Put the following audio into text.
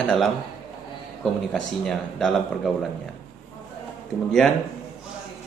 Dalam komunikasinya, dalam pergaulannya. Kemudian.